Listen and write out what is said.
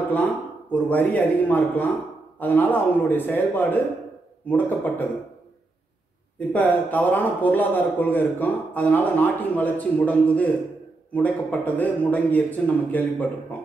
இருக்கலாம், ஒரு வரி அதிகமாக இருக்கலாம், அதனால் அவங்களுடைய செயல்பாடு முடக்கப்பட்டது. இப்போ தவறான பொருளாதார கொள்கை இருக்கும், அதனால் நாட்டின் வளர்ச்சி முடங்குது, முடக்கப்பட்டது, முடங்கிருச்சுன்னு நம்ம கேள்விப்பட்டிருப்போம்.